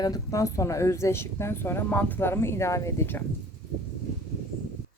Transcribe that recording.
Kaynadıktan sonra, özleştikten sonra mantılarımı ilave edeceğim.